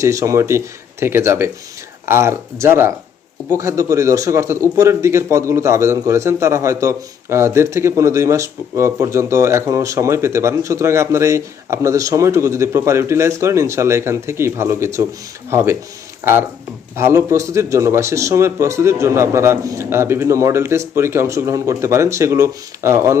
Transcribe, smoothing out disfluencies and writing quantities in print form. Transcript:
সেই সময়টি থেকে যাবে। আর যারা উপখাদ্য পরিদর্শক অর্থাৎ উপরের দিকের পদগুলোতে আবেদন করেছেন, তারা হয়তো 1.5 থেকে 1.75 মাস পর্যন্ত এখনও সময় পেতে পারেন। সুতরাং আপনারা এই আপনাদের সময়টুকু যদি প্রপার ইউটিলাইজ করেন, ইনশাল্লাহ এখান থেকেই ভালো কিছু হবে। আর ভালো প্রস্তুতির জন্য বা শেষ সময়ের প্রস্তুতির জন্য আপনারা বিভিন্ন মডেল টেস্ট পরীক্ষায় অংশগ্রহণ করতে পারেন, সেগুলো।